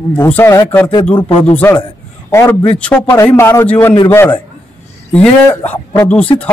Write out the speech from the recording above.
भूषण है, करते दूर प्रदूषण है और वृक्षों पर ही मानव जीवन निर्भर है। ये प्रदूषित।